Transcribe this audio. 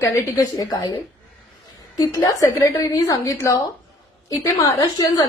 Locality कशी आहे, काय आहे. तिथल्या सेक्रेटरीनी सांगितलं, इथे महाराष्ट्रीयन.